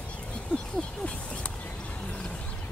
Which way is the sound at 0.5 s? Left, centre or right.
Left.